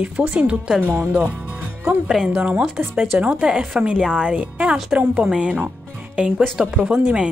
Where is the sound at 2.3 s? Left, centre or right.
Right.